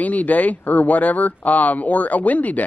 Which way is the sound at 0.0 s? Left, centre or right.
Left.